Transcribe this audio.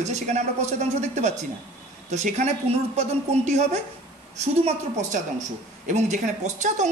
সেখানে আমরা পশ্চাৎ অংশ দেখতে পাচ্ছি না। তো সেখানে পুনরুৎপাদন কোনটি হবে? শুধুমাত্র পশ্চাৎ অংশ। এবং যেখানে পশ্চাৎ